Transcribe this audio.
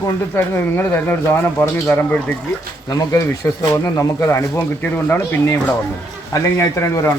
കൊണ്ട് തരുന്ന, നിങ്ങൾ തരുന്ന ഒരു സാധനം പറഞ്ഞ് തരുമ്പോഴത്തേക്ക് നമുക്കത് വിശ്വസ്ത വന്ന് നമുക്കത് അനുഭവം കിട്ടിയത് കൊണ്ടാണ് പിന്നെയും ഇവിടെ വന്നത്. അല്ലെങ്കിൽ ഞാൻ ഇത്രയും ദൂരം.